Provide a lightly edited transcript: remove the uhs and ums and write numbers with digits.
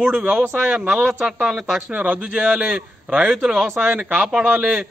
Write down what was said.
3 వ్యవసాయ నల్ల చట్టాలను తక్షణమే రద్దు చేయాలి. రైతుల వ్యవసాయాన్ని కాపాడాలి.